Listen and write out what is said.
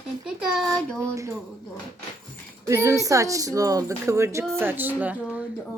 Üzüm saçlı oldu, kıvırcık saçlı.